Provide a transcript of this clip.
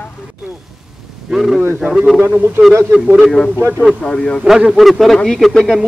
Hierro de Desarrollo Urbano, muchas gracias por esto, muchachos. Gracias por estar aquí, que tengan.